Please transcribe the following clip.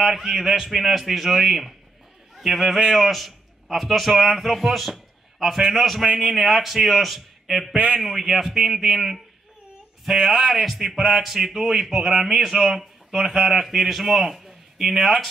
Υπάρχει, Δέσποινα, στη ζωή. Και βεβαίως αυτός ο άνθρωπος αφενός μεν είναι άξιος επαίνου για αυτήν την θεάρεστη πράξη του, υπογραμμίζω τον χαρακτηρισμό. Είναι άξιος.